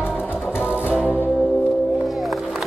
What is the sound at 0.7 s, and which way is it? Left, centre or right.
Music, right.